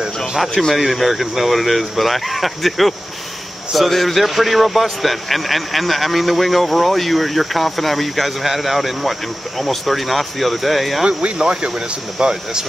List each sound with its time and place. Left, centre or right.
0.7 s a man's voice: centre
3.9 s a man's voice: centre
11.1 s speech: right